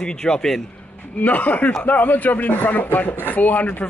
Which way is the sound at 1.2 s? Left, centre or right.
Left.